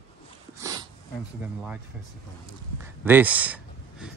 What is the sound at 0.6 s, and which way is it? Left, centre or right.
Sniff, centre.